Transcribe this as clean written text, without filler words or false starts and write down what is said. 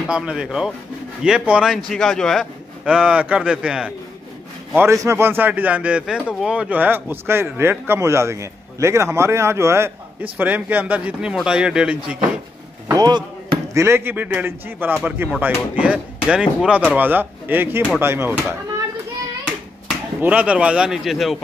सामने देख रहे हो, ये 0.75 इंची का जो है कर देते हैं और इसमें one side design दे देते हैं, तो वो जो है उसका रेट कम हो जाएंगे। लेकिन हमारे यहाँ जो है इस फ्रेम के अंदर जितनी मोटाई है 1.5 इंची की, वो दिले की भी 1.5 इंची बराबर की मोटाई होती है, यानी पूरा दरवाज़ा एक ही मोटाई में होता है। पूरा दरवाज़ा नीचे से ऊपर।